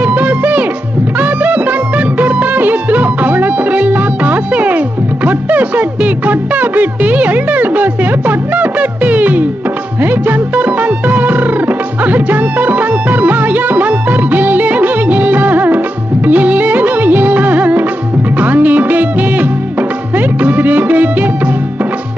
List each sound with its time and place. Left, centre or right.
0.0 s music: right
16.3 s music of bollywood: right
18.4 s music: right